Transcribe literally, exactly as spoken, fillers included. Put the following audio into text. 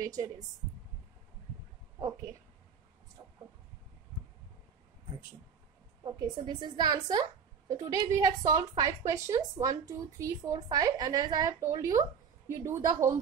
Is. Okay. Stop. Action. Okay, so this is the answer. So today we have solved five questions, one, two, three, four, five, and as I have told you, you do the homework.